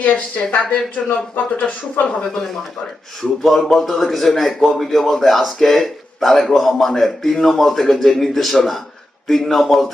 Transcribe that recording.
এসছে, তাদের জন্য কতটা সুফল হবে বলে মনে করেন? সুফল বলতে তো কিছু নাই। কমিটি বলতে আজকে তারেক রহমানের 3 নম্বর থেকে যে নির্দেশনা, 3 নম্বর।